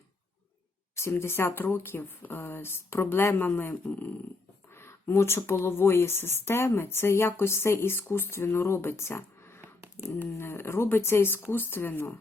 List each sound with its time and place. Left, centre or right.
0.9 s speech: left